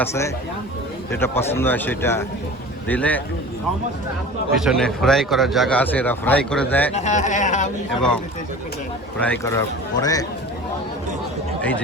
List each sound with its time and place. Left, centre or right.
0.0 s a man's voice: centre
4.5 s a man's voice: centre
6.9 s speech: left
9.1 s a man's voice: centre